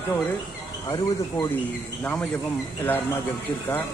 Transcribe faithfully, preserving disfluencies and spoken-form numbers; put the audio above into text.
ஒரு அறுபது கோடி நாம ஜபம் எல்லாருமா ஜபிச்சிருக்கா.